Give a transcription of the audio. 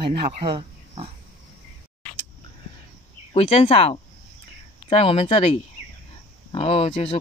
很好喝啊。鬼针草在我们这里，然后就是。